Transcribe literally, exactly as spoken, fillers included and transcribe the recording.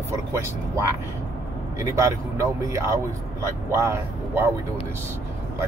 For the question, why? Anybody who know me, I always like, why? Why are we doing this? Like,